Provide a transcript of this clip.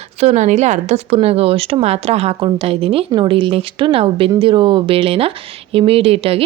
So ನಾನಿಲ್ಲಿ ಅರ್ಧ spoon ಆಗುವಷ್ಟು ಮಾತ್ರ ಹಾಕ್ಕೊಳ್ತಾ ಇದ್ದೀನಿ. ನೋಡಿ, ಇಲ್ಲಿ ನೆಕ್ಸ್ಟು ನಾವು ಬೆಂದಿರೋ ಬೇಳೆನ ಇಮಿಡಿಯೇಟಾಗಿ.